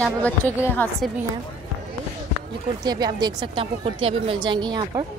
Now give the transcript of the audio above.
यहाँ पे बच्चों के लिए हाथ से भी हैं। ये कुर्तियाँ भी आप देख सकते हैं, आपको कुर्तियाँ भी मिल जाएंगी यहाँ पर।